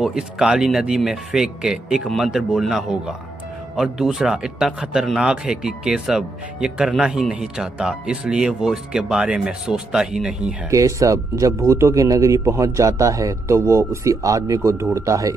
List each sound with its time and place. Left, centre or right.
0.0 s a man's voice: centre
10.7 s speech: right